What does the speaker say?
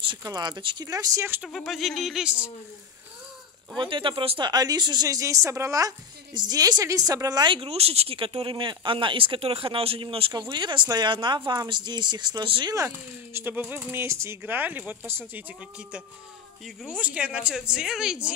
Шоколадочки для всех, чтобы вы поделились. Вот это просто Алис уже здесь собрала. Здесь Алис собрала игрушечки, из которых она уже немножко выросла, и она вам здесь их сложила, чтобы вы вместе играли. Вот посмотрите, какие-то игрушки. Она целый